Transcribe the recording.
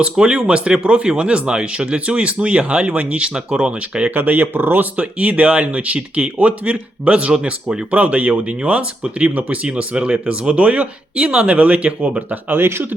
Сколів майстри профі, вони знають, що для цього існує гальванічна короночка, яка дає просто ідеально чіткий отвір без жодних сколів. Правда, є один нюанс, потрібно постійно сверлити з водою і на невеликих обертах. Але якщо